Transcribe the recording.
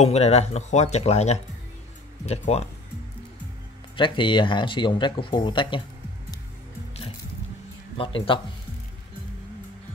Bung cái này ra nó khóa chặt lại nha, rất khóa. Rác thì hãng sử dụng rác của Furutech nha. Mất trên tóc.